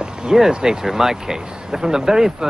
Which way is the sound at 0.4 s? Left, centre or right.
Centre.